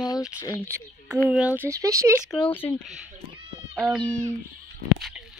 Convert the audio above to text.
And squirrels, especially squirrels and.